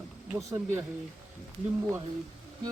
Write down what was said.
मोसंबी आहे, लिंबू आहे.